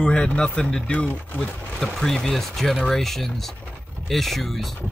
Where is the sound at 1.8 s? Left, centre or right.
Centre.